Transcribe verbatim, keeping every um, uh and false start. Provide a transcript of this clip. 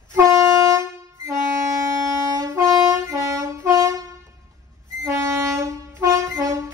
(no speech)